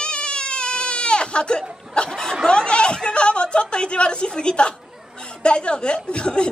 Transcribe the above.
吐く。ごめん、クマもちょっと意地悪しすぎた。大丈夫？ごめん。